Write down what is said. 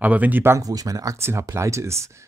Aber wenn die Bank, wo ich meine Aktien habe, pleite ist,